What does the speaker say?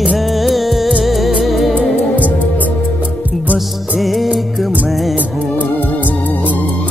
है, बस एक मैं हूँ।